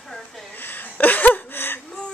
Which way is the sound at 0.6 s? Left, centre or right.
Left.